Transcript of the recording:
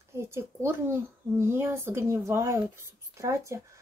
Эти корни не сгнивают в субстрате.